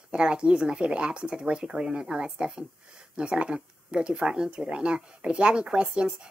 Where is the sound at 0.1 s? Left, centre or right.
Centre.